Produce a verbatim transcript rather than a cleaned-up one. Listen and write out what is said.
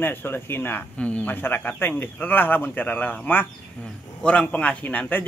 Solusina Hmm. masyarakat teh geus lelah, lamun cara lelah mah Hmm. orang pengasinan teh.